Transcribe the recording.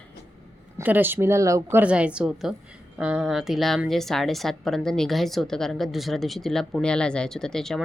तर रश्मीला लवकर जायचं होतं. तिला म्हणजे 7:30पर्यंत निघायचं होतं, कारण का दुसऱ्या दिवशी तिला पुण्याला जायचं होतं. त्याच्यामुळे.